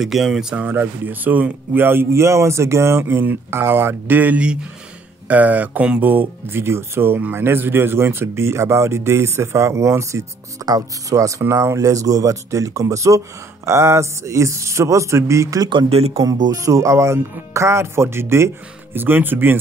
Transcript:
Again with another video. So we are here once again in our daily combo video. So my next video is going to be about the daily cipher once it's out. So as for now, let's go over to daily combo. So as it's supposed to be, click on daily combo. So our card for the day is going to be in